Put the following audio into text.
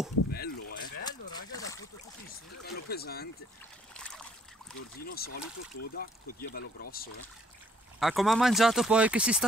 Bello, eh. Bello, raga, da foto tutti insieme. Bello pesante. Giorgino solito, coda, codia bello grosso, eh. Ah, come ha mangiato poi che si sta